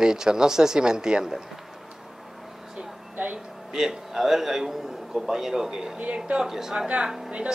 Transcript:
Derecho. No sé si me entienden. Sí, ahí. Bien, a ver, algún compañero que Director, acá.